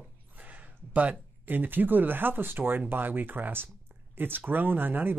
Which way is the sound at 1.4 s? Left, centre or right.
Right.